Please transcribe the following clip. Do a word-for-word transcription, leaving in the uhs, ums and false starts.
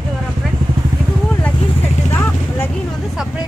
வரேன் ஃப்ரெண்ட்ஸ். இதுவும் legging set தான். லெகின் வந்து செப்பரேட்.